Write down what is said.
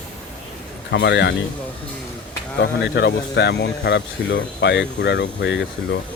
খামারে আনি, তখন এটার অবস্থা এমন খারাপ ছিল, পায়ে খুরা রোগ হয়ে গেছিলো।